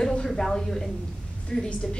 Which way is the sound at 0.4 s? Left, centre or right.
Centre.